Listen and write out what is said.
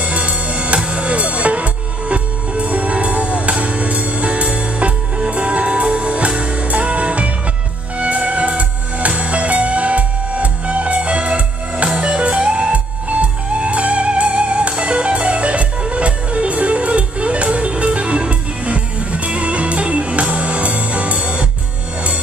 (no speech)